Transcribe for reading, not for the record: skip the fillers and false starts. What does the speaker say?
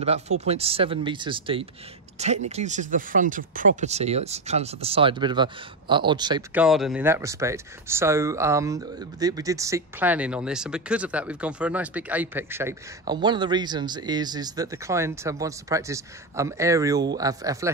About 4.7 metres deep. Technically, this is the front of property. It's kind of to the side, a bit of a odd-shaped garden in that respect. So we did seek planning on this, and because of that, we've gone for a nice big apex shape. And one of the reasons is that the client wants to practice aerial athletics.